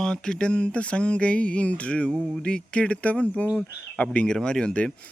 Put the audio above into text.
கிடந்த சங்கை இன்று ஊதி கெடுத்தவன் போல் அப்படிங்கிற மாதிரி வந்து.